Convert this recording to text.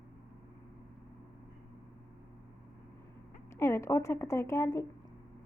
Evet, orta kadar geldik.